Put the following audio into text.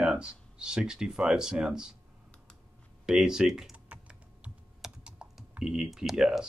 65 cents basic EPS.